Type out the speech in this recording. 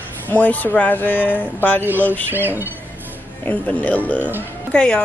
Moisturizer, body lotion, and vanilla. Okay, y'all.